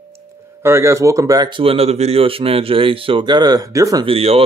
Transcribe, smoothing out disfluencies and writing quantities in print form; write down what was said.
All right, guys, welcome back to another video. It's your man Jay. So got a different video.